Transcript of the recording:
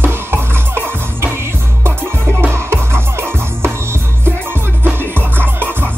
Back it up your. Say good for the.